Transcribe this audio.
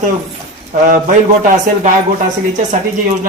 बैल गोठा असेल, गाय गोठा असेल, याच्यासाठी जी योजना.